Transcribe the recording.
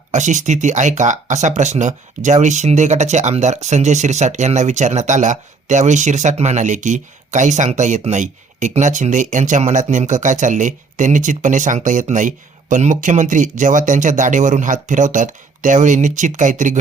अशी स्थिती आहे का, असा प्रश्न ज्यावेळी शिंदे गटाचे आमदार संजय शिरसाट यांना विचारण्यात आला, त्यावेळी शिरसाट म्हणाले की काही सांगता येत नाही. एकनाथ शिंदे यांच्या मनात नेमकं काय चालले ते निश्चितपणे सांगता येत नाही, पण मुख्यमंत्री जेव्हा त्यांच्या दाढेवरून हात फिरवतात त्यावेळी निश्चित काहीतरी.